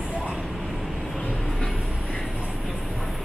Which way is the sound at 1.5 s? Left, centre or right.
Centre.